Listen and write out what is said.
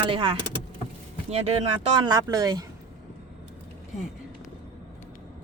เลยค่ะ เฮียเดินมาต้อนรับเลย